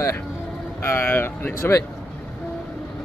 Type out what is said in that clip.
And it's a bit.